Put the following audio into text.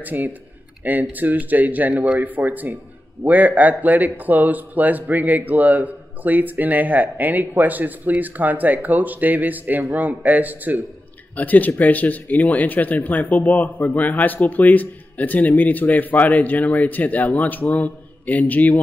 13th and Tuesday, January 14th. Wear athletic clothes plus bring a glove, cleats, and a hat. Any questions, please contact Coach Davis in room S2. Attention patients, anyone interested in playing football for Grant High School, please attend the meeting today, Friday, January 10th at lunchroom in G1.